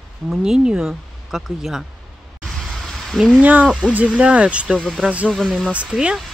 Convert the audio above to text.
мнению, как и я. Меня удивляет, что в образованной Москве